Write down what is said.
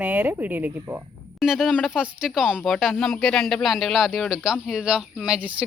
നേരെ വീഡിയോയിലേക്ക് പോവാം. ഇന്നത്തെ നമ്മുടെ ഫസ്റ്റ് കോമ്പോട്ടാണ്. നമുക്ക് രണ്ട് പ്ലാന്റുകൾ ആദ്യം എടുക്കാം. ഇത് മെജസ്റ്റിക്.